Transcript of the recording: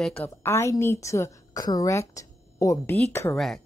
Of I need to correct or be correct.